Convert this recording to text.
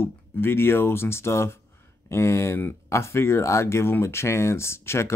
videos and stuff, and I figured I'd give them a chance, check